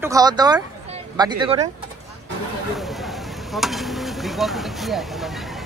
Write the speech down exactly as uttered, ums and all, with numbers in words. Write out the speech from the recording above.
একটু খাবার দাবার বাটিতে করে।